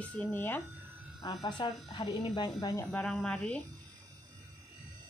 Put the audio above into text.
Sini ya. Pasal hari ini banyak-banyak barang mari.